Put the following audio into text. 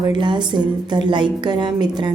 आवडला असेल तर लाईक करा, मित्रांना.